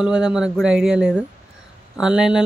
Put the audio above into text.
మనకు కూడా ఐడియా లేదు. ఆన్లైన్లో.